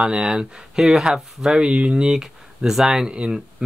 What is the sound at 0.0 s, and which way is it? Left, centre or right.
Speech, centre.